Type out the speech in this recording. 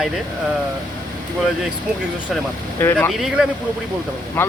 বাইরে কি বলে যে স্মোক এক্সস্টারের মাধ্যমে। এটা বেরিয়ে গেলে আমি পুরোপুরি বলতে পারবো। মাল।